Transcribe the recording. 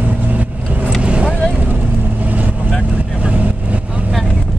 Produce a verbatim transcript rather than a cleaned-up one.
Where are they going? Going back to the camper. Okay.